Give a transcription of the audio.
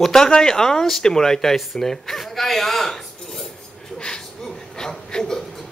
お互いあーんしてもらいたいっすね。お互いあん。スプーンかな。フォークだと。